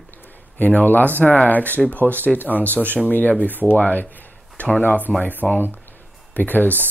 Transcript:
You know, last time I actually posted on social media before I turned off my phone because